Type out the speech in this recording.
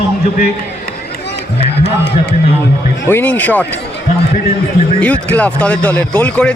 সংযোগে ব্যাঘাত যাতে না ঘটে। Winning shot confidence level youth club তাদের দলের গোল করে।